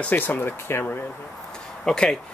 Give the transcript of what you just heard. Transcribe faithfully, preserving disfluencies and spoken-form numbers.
Say something to the cameraman here. Okay.